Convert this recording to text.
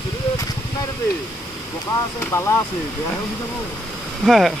বোকা আছে, বালা আছে, বেয়া হৈ যাব।